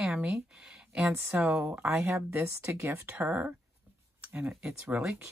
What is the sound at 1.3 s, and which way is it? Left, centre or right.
Speech, right.